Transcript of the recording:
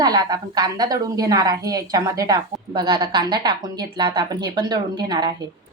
झाला, आता आपण कांदा दळून घेणार आहे याच्यामध्ये टाकून. बघा, आता कांदा टाकून घेतला, आता आपण हे पण दळून घेणार आहे.